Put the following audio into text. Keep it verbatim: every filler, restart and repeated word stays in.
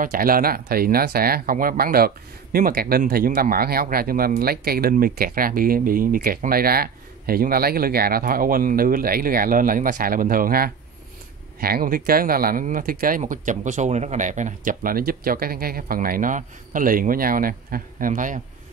Chạy lên á thì nó sẽ không có bắn được. Nếu mà kẹt đinh thì chúng ta mở hai ốc ra, chúng ta lấy cây đinh bị kẹt ra, bị bị bị kẹt trong đây ra thì chúng ta lấy cái lưỡi gà ra thôi. Ủa quên, đưa đẩy lưỡi gà lên là chúng ta xài là bình thường ha. Hãng cũng thiết kế chúng ta là nó, nó thiết kế một cái chùm cao su này rất là đẹp đây nè, chụp là nó giúp cho cái cái, cái phần này nó nó liền với nhau nè ha, em thấy không?